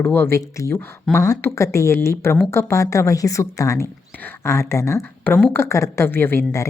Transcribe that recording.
ವ್ಯಕ್ತಿಯು ಮಾತುಕತೆಯಲ್ಲಿ ಪ್ರಮುಖ ಪಾತ್ರ ವಹಿಸುತ್ತಾನೆ. ಆತನ ಪ್ರಮುಖ ಕರ್ತವ್ಯವೆಂದರೆ.